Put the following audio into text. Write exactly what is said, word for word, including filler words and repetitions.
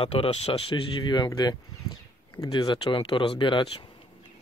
Aż, aż się zdziwiłem, gdy, gdy zacząłem to rozbierać.